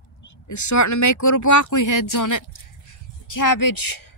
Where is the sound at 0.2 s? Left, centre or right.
Left.